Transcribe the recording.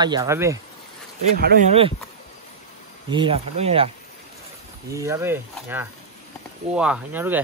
ယၤဘ့ၣ်, ဖးဒိၣ်ညါလံ, ယၤဖးဒိၣ်ညါယၤ, ယၤဘ့ၣ်ညါ, ဝါ ညါဒိၣ်ကဲ.